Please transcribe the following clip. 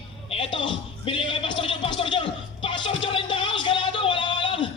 Eto, binigay kay Pastor John, Pastor John, Pastor John in the house, ganado, wala lang.